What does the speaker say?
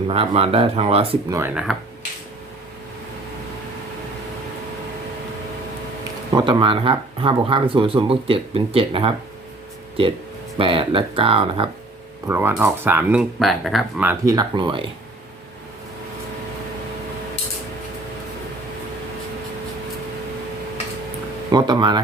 นะครับ มาได้ทั้ง110หน่วยนะครับ งวดต่อมานะครับ5บวก5เป็น0 0บวก7เป็น7นะครับ7 8และ9นะครับ ผลรางวัลออก318นะครับ มาที่หลักหน่วย งวดต่อมานะ